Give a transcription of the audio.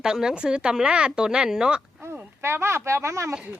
หนังสือตำราตัวนั้นเนาะ เออแปลว่าแปลมามาถือ